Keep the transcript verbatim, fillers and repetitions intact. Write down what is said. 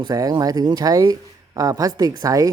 แสงหมายถึงใช้พลาสติกใส